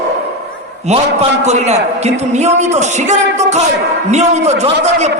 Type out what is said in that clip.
মদ পান করি না, কিন্তু নিয়মিত সিগারেট তো খাই, নিয়মিত জর্দা দিয়ে।